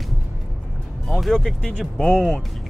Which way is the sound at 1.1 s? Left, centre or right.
Centre.